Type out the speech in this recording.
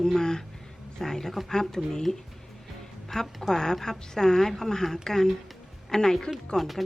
มาใส่แล้วก็พับตรงนี้ พับขวาพับซ้ายเข้ามาหากัน อันไหนขึ้นก่อนก็